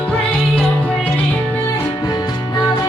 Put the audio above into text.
Pretty, pretty baby.